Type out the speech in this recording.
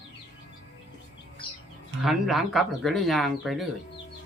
หันหลังกลับแล้วก็เลยย่างไปเลย